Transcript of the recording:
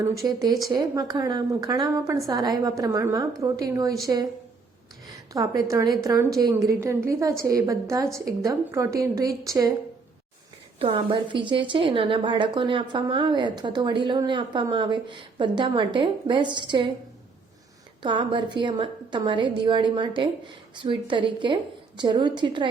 છે તે છે મખાણા. મખાણામાં પણ સારા એવા પ્રમાણમાં પ્રોટીન હોય છે. તો આપણે ત્રણે ત્રણ જે ઇન્ગ્રીડિયન્ટ લીધા છે એ બધા જ એકદમ પ્રોટીન રીચ છે. તો આ બરફી જે છે એ નાના બાળકોને આપવામાં આવે અથવા તો વડીલોને આપવામાં આવે, બધા માટે બેસ્ટ છે. તો આ બરફી તમારે દિવાળી માટે સ્વીટ તરીકે જરૂરથી ટ્રાય.